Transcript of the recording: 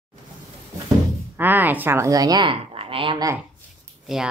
Chào mọi người nhé, lại là em đây. Thì.